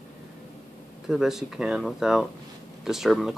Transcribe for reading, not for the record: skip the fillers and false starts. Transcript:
To the best you can without disturbing the